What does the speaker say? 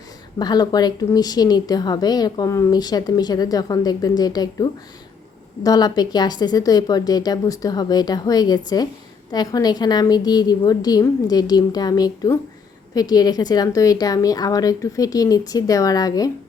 ভালো করে একটু মিশিয়ে নিতে হবে। এরকম মিশাতে মিশাতে যখন দেখবেন যে এটা একটু দলা পেকে আসতেছে, তো এই পর্যায়ে এটা বুঝতে হবে এটা হয়ে গেছে। তো এখন এখানে আমি দিয়ে দিব ডিম, যে ডিমটা আমি একটু ফেটিয়ে রেখেছিলাম, তো এটা আমি আবারও একটু ফেটিয়ে নিচ্ছি দেওয়ার আগে।